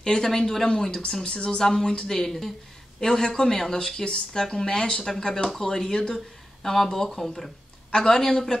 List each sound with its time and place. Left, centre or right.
0.0 s speech: centre
1.2 s speech: left